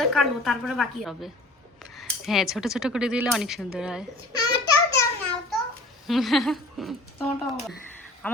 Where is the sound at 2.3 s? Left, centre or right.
Centre.